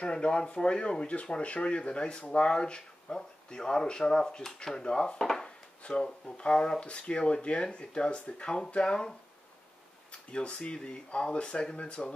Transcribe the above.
Turned on for you, and we just want to show you the nice large, well, the auto shutoff just turned off. So we'll power up the scale again. It does the countdown. You'll see all the segments.